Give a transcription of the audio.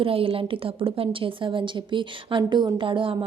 ఇలాంటి తప్పుడు పని చేసావని చెప్పి అంటూ ఉంటాడు. ఆ.